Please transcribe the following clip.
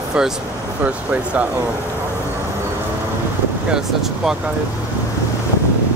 First place I own. Got a Central Park out here.